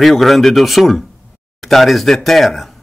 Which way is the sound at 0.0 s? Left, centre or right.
Centre.